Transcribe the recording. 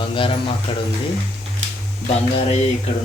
బంగారమ్మ అక్కడ ఉంది, బంగారయ్య ఇక్కడ.